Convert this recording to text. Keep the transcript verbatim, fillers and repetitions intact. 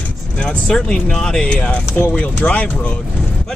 Now it's certainly not a uh, four-wheel drive road, but